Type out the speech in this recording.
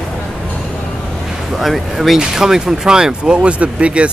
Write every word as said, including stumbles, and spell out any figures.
I mean, I mean, coming from Triumph, what was the biggest